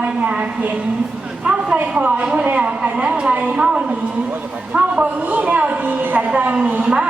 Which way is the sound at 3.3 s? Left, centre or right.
Right.